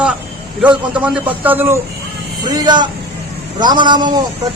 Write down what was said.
ఈరోజు కొంతమంది భక్తాదులు ఫ్రీగా రామనామము.